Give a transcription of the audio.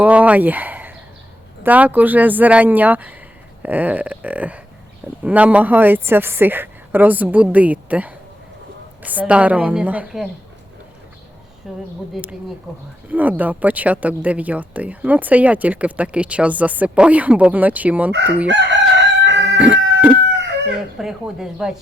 Ой, так уже зрання намагається всіх розбудити. Та вже Старанно. Время таке, що будити нікого. Ну да, початок дев'ятої. Ну, це я тільки в такий час засипаю, бо вночі монтую. Ти як приходиш, бачиш.